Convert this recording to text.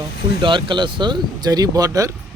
Full dark colours, zari border.